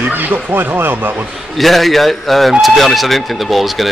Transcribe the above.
You got quite high on that one. Yeah. To be honest, I didn't think the ball was going